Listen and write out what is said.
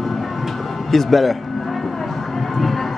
He's better.